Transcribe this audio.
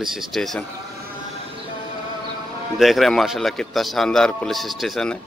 Police station देख रहे हैं, माशाल्लाह कितना शानदार पुलिस स्टेशन है।